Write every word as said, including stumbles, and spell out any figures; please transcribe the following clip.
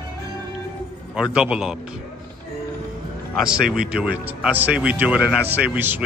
Or double up. I say we do it. I say we do it, and I say we switch.